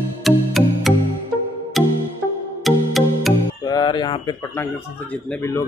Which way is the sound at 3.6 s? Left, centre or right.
Centre.